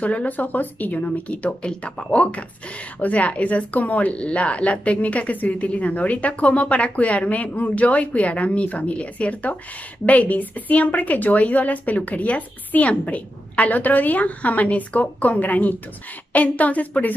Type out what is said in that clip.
Solo los ojos y yo no me quito el tapabocas. O sea, esa es como la técnica que estoy utilizando ahorita como para cuidarme yo y cuidar a mi familia, ¿cierto? Babies, siempre que yo he ido a las peluquerías, siempre al otro día amanezco con granitos. Entonces, por eso